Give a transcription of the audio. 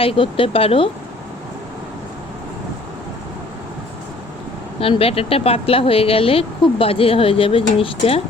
করতে পারো, কারণ ব্যাটারটা পাতলা হয়ে গেলে খুব বাজে হয়ে যাবে জিনিসটা।